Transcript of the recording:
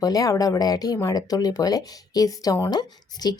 പോലെ അവിടെ അവിടെയായിട്ട് ഈ മഴത്തുള്ളി പോലെ ഈ സ്റ്റോണ് സ്റ്റിക്ക്.